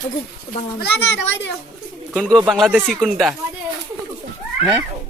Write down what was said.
কোন গো বাংলাদেশি কোনটা? হ্যাঁ।